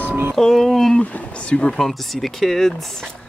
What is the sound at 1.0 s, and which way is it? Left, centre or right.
Speech, left.